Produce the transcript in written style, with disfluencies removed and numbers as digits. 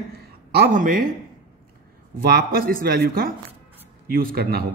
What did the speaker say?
अब हमें वापस इस वैल्यू का यूज करना होगा।